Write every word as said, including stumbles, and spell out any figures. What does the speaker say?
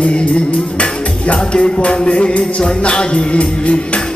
也记过你在哪儿。